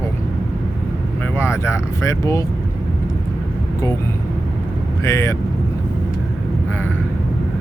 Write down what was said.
ผม ไม่ว่าจะ Facebook กลุ่ม เพจ